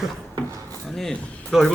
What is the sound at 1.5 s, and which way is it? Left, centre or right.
Speech, centre.